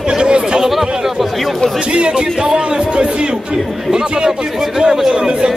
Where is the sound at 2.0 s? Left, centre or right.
Right.